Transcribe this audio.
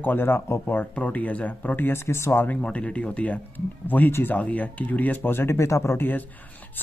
Cholera और protease है, protease की स्वार्मिंग मोटिलिटी होती है, वही चीज़ आ गई है कि यूरिएज पॉजिटिव भी था प्रोटीएज।